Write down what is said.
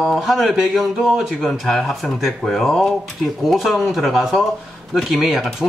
하늘 배경도 지금 잘 합성됐고요. 뒤에 고성 들어가서 느낌이 약간